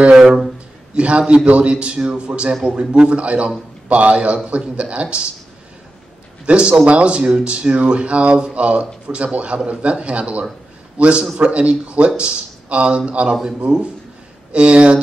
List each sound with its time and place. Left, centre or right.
0.9 s a man's voice: right
6.4 s a man's voice: right